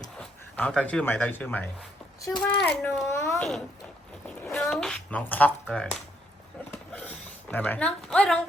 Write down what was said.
เอาตั้งชื่อใหม่ตั้งชื่อใหม่ ชื่อว่าน้อง น้อง น้องคอกก็ได้ได้ไหม น้องโอ้ยน้อง